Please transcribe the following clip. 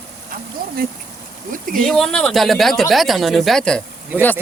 అంత దూరం. నీవున్నావా? చాలా బ్యాట్ బ్యాట్ అన్న, నువ్వు బ్యాట్. వదిలేస్తా.